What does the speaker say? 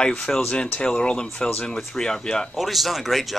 Who fills in, Taylor Oldham fills in with 3 RBI. Oldie's done a great job.